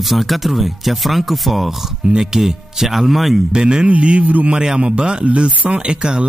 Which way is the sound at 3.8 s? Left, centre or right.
Right.